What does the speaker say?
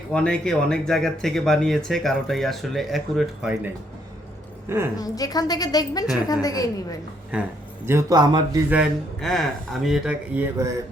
অনেকে অনেক জায়গা থেকে বানিয়েছে, কারোটাই আসলে অ্যাকুরেট হয় নাই। হ্যাঁ, যেখান থেকে দেখবেন সেখান থেকেই নেবেন। হ্যাঁ, যেহেতু আমার ডিজাইন, হ্যাঁ, আমি এটা ইয়ে।